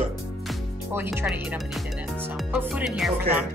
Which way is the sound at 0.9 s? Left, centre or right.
Centre.